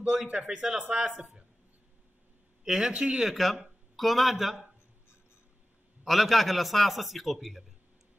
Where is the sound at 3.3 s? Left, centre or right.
Centre.